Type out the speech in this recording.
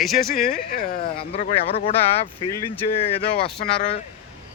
దయచేసి అందరూ కూడా ఎవరు కూడా ఫీల్డ్ నుంచి ఏదో వస్తున్నారు.